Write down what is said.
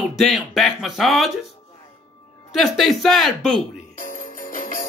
No damn back massages. That's they side booty.